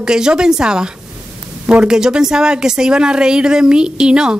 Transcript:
Que yo pensaba, porque yo pensaba que se iban a reír de mí y no.